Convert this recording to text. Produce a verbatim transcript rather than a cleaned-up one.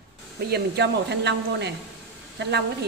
Bây giờ mình cho màu thanh long vô nè. Thanh long thì.